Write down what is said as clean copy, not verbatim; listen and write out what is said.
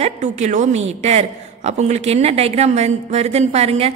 2 kilometre. அப்போ உங்களுக்கு என்ன டயக்ராம் வருதுன்னு பாருங்க.